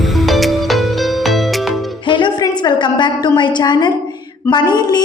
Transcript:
Hello friends, welcome back to my channel. ಮನೆಯಲ್ಲಿ.